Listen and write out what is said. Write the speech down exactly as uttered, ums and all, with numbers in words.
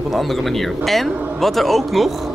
Op een andere manier. En wat er ook nog